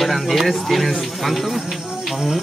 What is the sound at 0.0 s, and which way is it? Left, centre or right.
Speech, centre.